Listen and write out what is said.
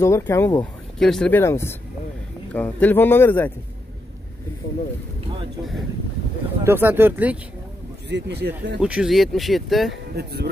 Dollar kami bu. Kelishtirib beramiz. Telefon nomeringizni ayting. 94lik 377 377. 31.